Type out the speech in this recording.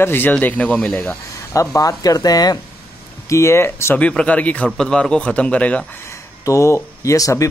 Result देखने को मिलेगा। अब बात करते हैं कि ये सभी प्रकार की खरपतवार को ख़त्म करेगा। तो ये सभी